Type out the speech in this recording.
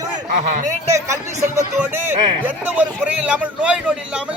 நீண்ட கல்வி செல்வத்தோடு எந்த ஒரு குறையும் இல்லாமல் நோய் நொடி இல்லாமல்.